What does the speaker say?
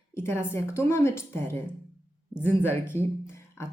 I teraz jak tu mamy 4 dzyndzelki, a